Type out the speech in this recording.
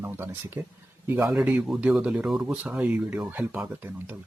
ಅನ್ನೋ ಒಂದು ಅನಿಸಿಕೆ. ಈಗ ಆಲ್ರೆಡಿ ಉದ್ಯೋಗದಲ್ಲಿರೋರಿಗೂ ಸಹ ಈ ವಿಡಿಯೋ ಹೆಲ್ಪ್ ಆಗುತ್ತೆ ಅನ್ನುವಂಥ.